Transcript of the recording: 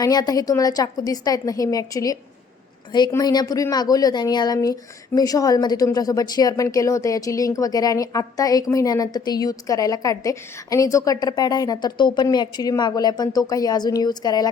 आणि आता हे तुम्हाला चाकू दिसत आहेत ना, हे मी ॲक्च्युली एक महिन्यापूर्वी मागवले होते आणि याला मी मीशो हॉलमध्ये तुमच्यासोबत शेअर पण केलं होतं, याची लिंक वगैरे. आणि आत्ता एक महिन्यानंतर ते यूज करायला काढते. आणि जो कटर पॅड आहे ना, तर तो पण मी ॲक्च्युली मागवला आहे, पण तो काही अजून यूज करायला.